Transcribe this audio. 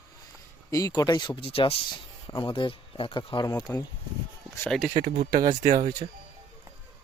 এই কটাই সবজি চাষ আমাদের একা খাওয়ার মতনই। সাইডে সাইডে ভুট্টা গাছ দেওয়া হয়েছে।